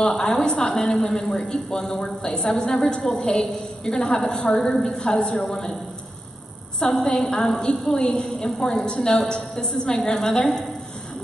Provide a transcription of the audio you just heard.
I always thought men and women were equal in the workplace. I was never told, hey, you're going to have it harder because you're a woman. Something equally important to note, this is my grandmother.